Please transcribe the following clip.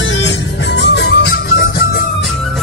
(no speech)